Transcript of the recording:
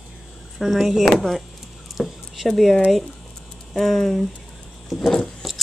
From right here, but should be alright.